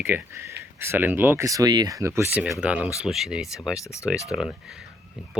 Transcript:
Салінблоки свої, допустимо, як в даному случаї, дивіться, бачите, з тої сторони. Він.